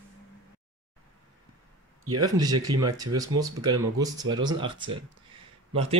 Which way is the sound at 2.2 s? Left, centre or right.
Centre.